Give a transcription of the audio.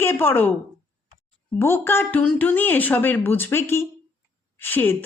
পড়ো। বোকা টুনটুনি এসবের বুঝবে কি? সে।